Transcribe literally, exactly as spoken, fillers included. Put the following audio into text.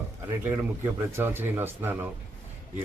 అన్నింటికంటే ముఖ్యం, ప్రతి సంవత్సరం నేను వస్తున్నాను. ఈ.